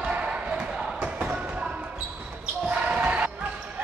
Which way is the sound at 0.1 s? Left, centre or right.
Centre.